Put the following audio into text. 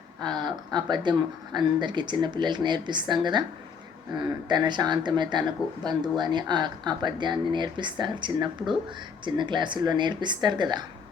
ఆ పద్యం అందరికీ చిన్నపిల్లలకి నేర్పిస్తాం కదా. తన శాంతమే తనకు బంధువు అని ఆ పద్యాన్ని నేర్పిస్తారు చిన్నప్పుడు, చిన్న క్లాసుల్లో నేర్పిస్తారు కదా.